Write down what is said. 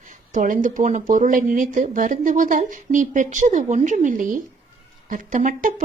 தொலைந்து போன பொருளை நினைத்து வருந்துவதால் நீ பெற்றது ஒன்றுமில்லையே. அர்த்தமற்ற.